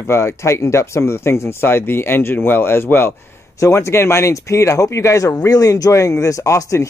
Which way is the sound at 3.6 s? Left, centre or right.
Left.